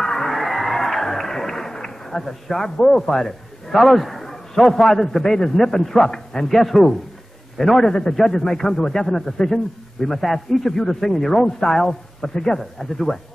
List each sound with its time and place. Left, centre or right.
0.0 s music: centre
6.0 s a man's voice: centre
6.5 s a man's voice: centre